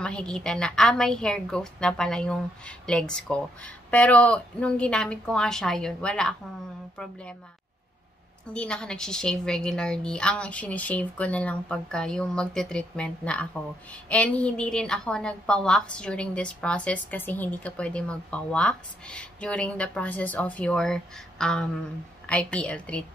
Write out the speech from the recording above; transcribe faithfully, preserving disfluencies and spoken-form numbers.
Makikita na, ah, may hair growth na pala yung legs ko. Pero, nung ginamit ko nga siya yun, wala akong problema. Hindi na ako nag-shave regularly. Ang sinishave ko na lang pagka yung magte-treatment na ako. And hindi rin ako nagpa-wax during this process kasi hindi ka pwede magpa-wax during the process of your um, I P L treatment.